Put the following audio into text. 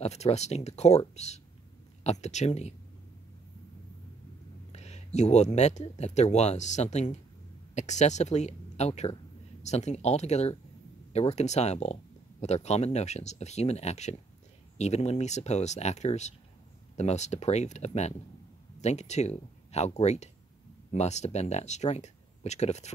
Of thrusting the corpse up the chimney. You will admit that there was something excessively outre, something altogether irreconcilable with our common notions of human action, even when we suppose the actors the most depraved of men. Think, too, how great must have been that strength which could have